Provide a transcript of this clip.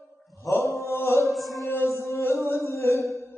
Hat yazıldı.